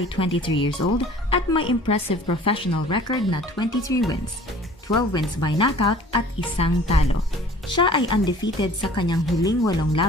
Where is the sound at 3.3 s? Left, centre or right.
Centre.